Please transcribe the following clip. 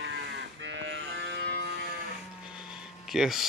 Que é